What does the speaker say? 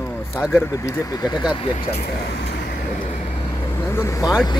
ಸಾಗರದ BJP ಘಟಕಾಧ್ಯಕ್ಷ ಅಂತ. ನನಗೊಂದು ಪಾರ್ಟಿ.